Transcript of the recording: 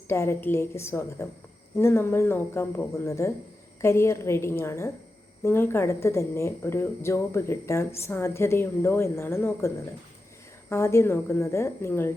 ടാരറ്റിലേക്ക് സ്വാഗതം. ഇന്ന് നമ്മൾ നോക്കാൻ പോകുന്നത് കരിയർ റീഡിംഗ് ആണ്. നിങ്ങൾക്കടുത്ത് തന്നെ ഒരു ജോബ് കിട്ടാൻ സാധ്യതയുണ്ടോ എന്നാണ് നോക്കുന്നത്. ആദ്യം നോക്കുന്നത് നിങ്ങളുടെ